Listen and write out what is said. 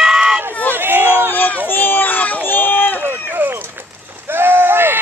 Look four, look four, look four.